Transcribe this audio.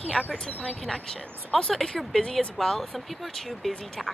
Effort to find connections. Also, if you're busy as well, some people are too busy to